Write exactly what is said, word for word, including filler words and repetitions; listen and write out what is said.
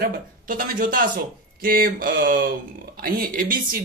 બરાબર? તો તમે જોતા હશો કે અહીં એબીસી.